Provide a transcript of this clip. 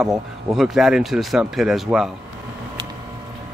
We'll hook that into the sump pit as well.